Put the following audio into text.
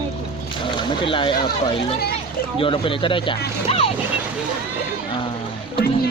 ไม่เป็นไรปล่อยเลย โยนลงไปเลยก็ได้จ้ะ